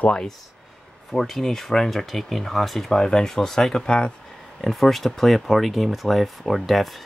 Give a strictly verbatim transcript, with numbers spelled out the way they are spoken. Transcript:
Twice. Four teenage friends are taken hostage by a vengeful psychopath and forced to play a party game with life or death.